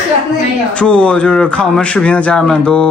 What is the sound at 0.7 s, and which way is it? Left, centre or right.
A man's voice, centre.